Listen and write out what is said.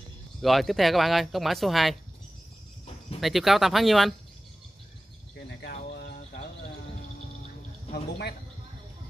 Rồi tiếp theo các bạn ơi, có mã số 2. Này chiều cao tầm khoảng nhiêu anh? Cây này cao cỡ hơn 4 mét.